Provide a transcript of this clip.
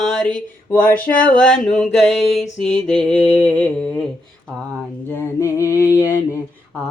ವಶವನು ಗೈಸಿದೆ ಆಂಜನೇಯನೆ.